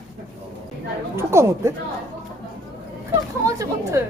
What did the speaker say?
촉감 어때? 그냥 강아지 같아.